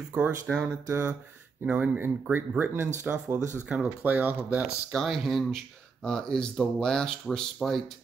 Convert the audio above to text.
Of course, down at, you know, in Great Britain and stuff. Well, this is kind of a play off of that. Skyhenge is the last respite.